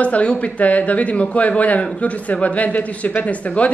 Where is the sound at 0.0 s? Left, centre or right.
Left.